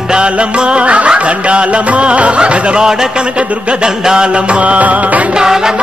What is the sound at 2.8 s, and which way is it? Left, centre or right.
Music, centre.